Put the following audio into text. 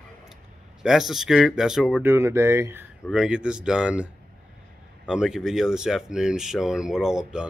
That's the scoop. That's what we're doing today. We're going to get this done. I'll make a video this afternoon showing what all I've done.